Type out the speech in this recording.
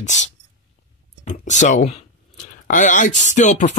So I still prefer